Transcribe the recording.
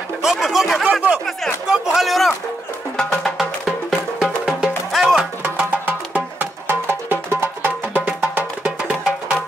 كوبو كوبو كوبو كوبو، خلي يروح. أيوه.